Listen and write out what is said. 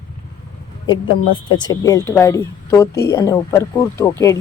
એકદમ મસ્ત છે, બેલ્ટવાળી ધોતી અને ઉપર કુર્તો કેડી.